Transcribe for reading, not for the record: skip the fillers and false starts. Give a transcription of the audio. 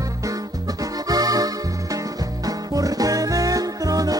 Porque dentro de